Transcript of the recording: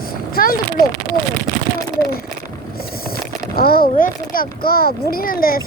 사람도 별로 없고 사람들. 아, 왜 저기 아까 물 있는데.